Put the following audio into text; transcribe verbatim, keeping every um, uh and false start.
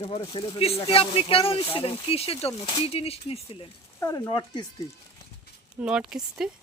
কিস্তি আপনি কেন নিছিলেন? কিসের জন্য, কি জিনিস নিছিলেন? আরে নট কিস্তি। নট কিস্তি।